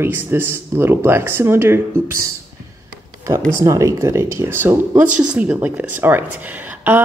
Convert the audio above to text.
Erase this little black cylinder. Oops, that was not a good idea. So let's just leave it like this. All right.